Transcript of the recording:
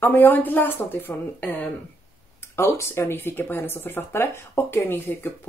Ja, men jag har inte läst någonting från Oates, jag är nyfiken på henne som författare och jag är nyfiken på